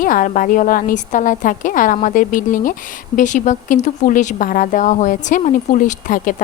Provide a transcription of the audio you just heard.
আর বাড়িওয়ালারা নিচতলায় থাকে। আর আমাদের বিল্ডিংয়ে বেশিরভাগ কিন্তু পুলিশ ভাড়া দেওয়া হয়েছে, মানে পুলিশ থাকে।